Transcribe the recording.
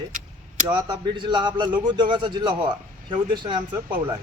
तेव्हा आता बीड जिल्हा हा आपला लघुउद्योगाचा जिल्हा व्हावा ह्या उद्देशाने आमचं पाऊल आहे.